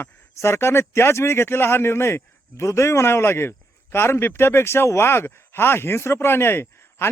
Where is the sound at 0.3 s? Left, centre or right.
Left.